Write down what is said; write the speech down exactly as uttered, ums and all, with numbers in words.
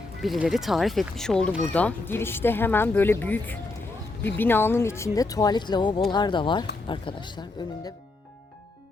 Birileri tarif etmiş oldu burada. Girişte hemen böyle büyük bir binanın içinde tuvalet, lavabolar da var arkadaşlar önünde.